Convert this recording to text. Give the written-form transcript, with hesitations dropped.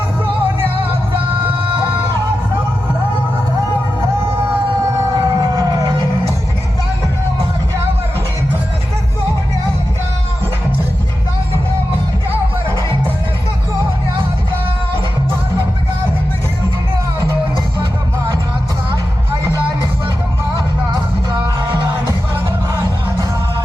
सोन्याचा. तांदूळ माथ्यावरती कळस सोन्याचा, तांदूळ माथ्यावरती कळस सोन्याचा, वाजत गाजत घेऊन आलो निवद मानाचा, आईला निवद मानाचा.